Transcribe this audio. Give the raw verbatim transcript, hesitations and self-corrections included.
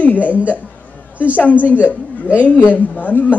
圆的，是象征着圆圆满满。